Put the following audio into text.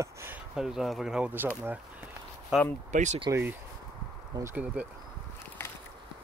I don't know if I can hold this up now. Basically, I was getting a bit.